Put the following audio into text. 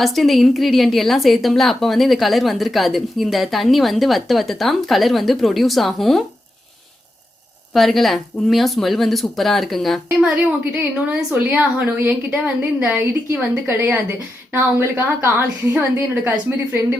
First இந்த ingredient எல்லாம் சேர்த்தோம்ல, அப்போ வந்து இந்த கலர் வந்திருக்காது. இந்த தண்ணி வந்து வத்த வத்த தான் கலர் வந்து ப்ரொடியூஸ் ஆகும். பாருங்களேன், உண்மையாக ஸ்மெல் வந்து சூப்பராக இருக்குங்க. அதே மாதிரி உங்ககிட்ட இன்னொன்று சொல்லியே ஆகணும். என்கிட்ட வந்து இந்த இடுக்கி வந்து கிடையாது. நான் உங்களுக்காக காலையிலே வந்து என்னோட காஷ்மீரி ஃப்ரெண்டு